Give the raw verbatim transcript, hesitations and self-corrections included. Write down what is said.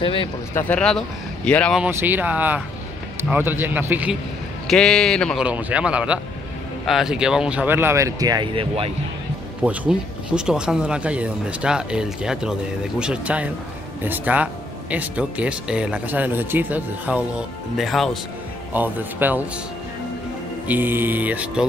Se ve porque está cerrado. Y ahora vamos a ir a, a otra tienda friki que no me acuerdo cómo se llama, la verdad. Así que vamos a verla, a ver qué hay de guay. Pues ju- justo bajando la calle donde está el teatro de The Cursed Child está esto que es eh, la casa de los hechizos, The House, The House of the Spells. Y es todo.